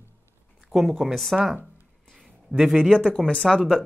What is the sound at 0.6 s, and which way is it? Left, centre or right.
Speech, centre.